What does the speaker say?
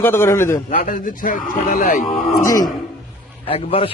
কত করে হলে দেবেন? লাটা যদি ছটা লাই। জি। একবার।